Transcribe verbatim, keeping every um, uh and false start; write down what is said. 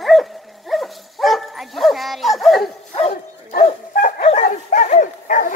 Agitare.